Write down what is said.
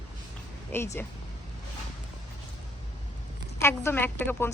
এই যে একদম 1 টাকা।